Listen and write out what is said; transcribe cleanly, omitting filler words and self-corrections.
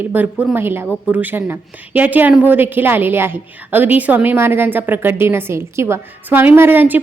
भरपूर महिला व पुरुषांना याचे अनुभव देखील आलेले आहे. अगदी स्वामी महाराजांचा प्रकट दिन असेल किंवा स्वामी महाराजांची.